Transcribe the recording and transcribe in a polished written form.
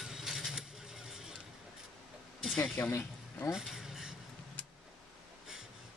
He's gonna kill me. No?